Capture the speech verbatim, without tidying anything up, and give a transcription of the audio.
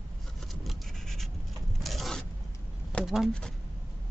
Два.